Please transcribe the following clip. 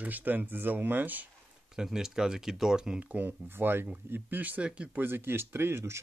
Restantes alemães, portanto neste caso aqui Dortmund com Weigl e Piszczek, e depois aqui as três do